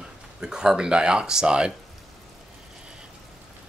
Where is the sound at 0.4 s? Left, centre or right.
Centre.